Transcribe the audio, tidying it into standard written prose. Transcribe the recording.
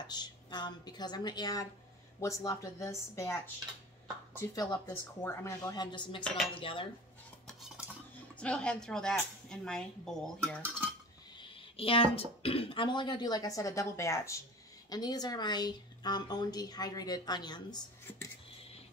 Because I'm going to add what's left of this batch to fill up this quart. I'm going to go ahead and just mix it all together. So I'm going to go ahead and throw that in my bowl here. And I'm only going to do, like I said, a double batch. And these are my own dehydrated onions.